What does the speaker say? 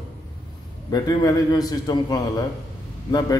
Battery management system କ'ଣ ହେଲା ନା?